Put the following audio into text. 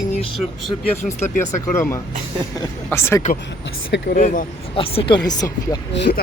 Niż przy pierwszym sklepie Asseco Roma. Asseco Roma, Asseco Resovia.